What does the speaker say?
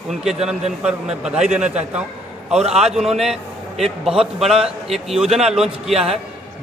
उनके जन्मदिन पर मैं बधाई देना चाहता हूं। और आज उन्होंने एक बहुत बड़ा एक योजना लॉन्च किया है।